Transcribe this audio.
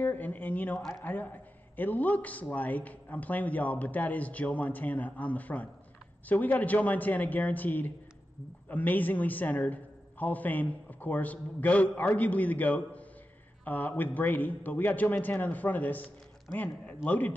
And you know, it looks like I'm playing with y'all, but that is Joe Montana on the front. So we got a Joe Montana guaranteed, amazingly centered, Hall of Fame, of course, GOAT, arguably the GOAT, with Brady. But we got Joe Montana on the front of this. Man, loaded.